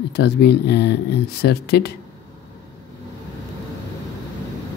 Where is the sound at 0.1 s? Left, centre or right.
Left.